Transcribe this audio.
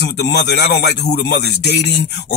With the mother, and I don't like who the mother's dating or